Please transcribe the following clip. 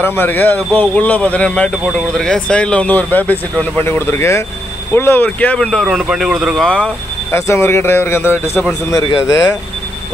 தரமாக இருக்குது. அது போக உள்ளே பார்த்தீங்கன்னா மேட்டு போட்டு கொடுத்துருக்கு. சைடில் வந்து ஒரு பேபி சீட் ஒன்று பண்ணி கொடுத்துருக்கு. உள்ளே ஒரு கேபின் டோர் ஒன்று பண்ணி கொடுத்துருக்கோம். கஸ்டமருக்கு டிரைவருக்கு எந்த டிஸ்டர்பன்ஸுமே இருக்காது.